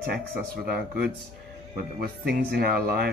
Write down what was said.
Attacks us with our goods, with things in our lives.